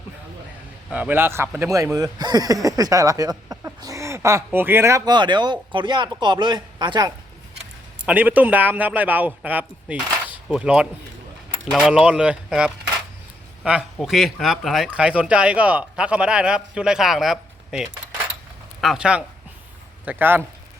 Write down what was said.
เวลาขับมันจะเมื่อยมือ ใช่อะไร อ่ะโอเคนะครับ ก็เดี๋ยวขออนุญาตประกอบเลยอ่ะช่าง อันนี้เป็นตุ้มดามนะครับไล่เบานะครับ นี่โอ้ยร้อน เราร้อนเลยนะครับ อ่ะโอเคนะครับใครสนใจก็ทักเข้ามาได้นะครับ ชุดไล่ข้างนะครับ นี่ อ้าวช่าง จัดการ